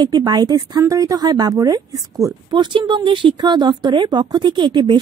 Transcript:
একটি বাড়িতে স্থানান্তরিত হয় বাবরের স্কুল। পশ্চিমবঙ্গের শিক্ষা দফতরের পক্ষ থেকে একটি।